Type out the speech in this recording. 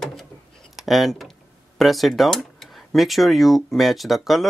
and press it down. Make sure you match the color.